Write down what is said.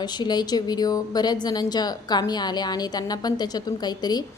शिलाईचे video बऱ्याच जणांच्या कामी आले आणि त्यांना पण त्याच्यातून काहीतरी.